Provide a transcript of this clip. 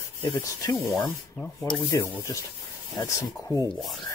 If it's too warm, well, what do we do? We'll just add some cool water.